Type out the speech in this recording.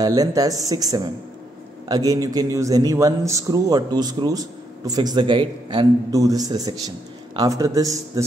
Length as 6 mm. Again, you can use any one screw or two screws to fix the guide and do this resection. After this, the